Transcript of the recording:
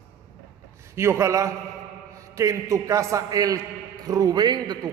Y ojalá que en tu casa el Rubén de tu